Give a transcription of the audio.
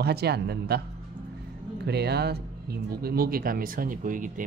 하지 않는다. 그래야 이 무게감의 선이 보이기 때문에.